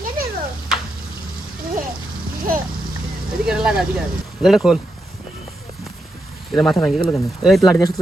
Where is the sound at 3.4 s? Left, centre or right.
Centre.